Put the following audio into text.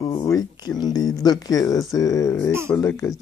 Uy, qué lindo quedó ese bebé con la.